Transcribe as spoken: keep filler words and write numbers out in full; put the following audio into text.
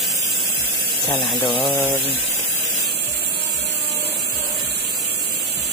Salado.